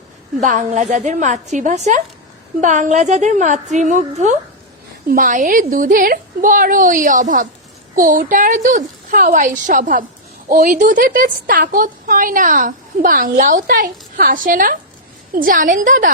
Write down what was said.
বাংলা যাদের মাতৃভাষা, বাংলা যাদের মাতৃমুগ্ধ। মায়ের দুধের বড়ই অভাব, কৌটার দুধ খাওয়াই স্বভাব। ওই দুধে তেজ তাকত হয় না, বাংলাও তাই হাসে না। জানেন দাদা।